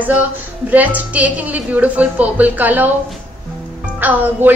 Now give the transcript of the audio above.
A breathtakingly beautiful purple color. Golden.